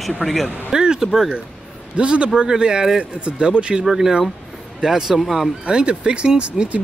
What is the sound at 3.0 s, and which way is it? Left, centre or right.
Speech, right.